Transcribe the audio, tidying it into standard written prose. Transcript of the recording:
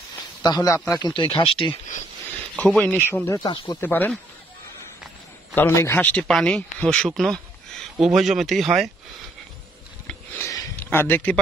তাহলে আপনারা কিন্তু এই ঘাসটি খুবই নিঃসন্দেহে চাষ করতে পারেন, কারণ এই ঘাসটি পানি ও শুকনো উভয় জমিতেই হয়। আর দেখতে।